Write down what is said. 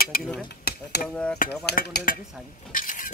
Tường chịu lực đấy. Tường cửa vào đây, còn đây là cái sảnh.